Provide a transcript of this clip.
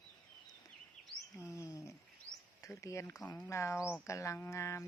นี่ ทุเรียนของเรากำลังงาม